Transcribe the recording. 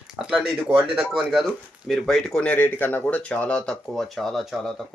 అట్లాంటి ఇది క్వాలిటీ తక్కువ అని కాదు, మీరు బయట కొనే రేటు కన్నా కూడా చాలా తక్కువ, చాలా చాలా తక్కువ.